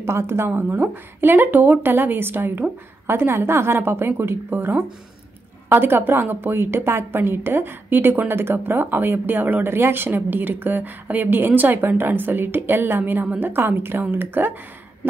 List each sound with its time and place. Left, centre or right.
0.0 s a woman's voice: right
0.5 s a woman's voice: right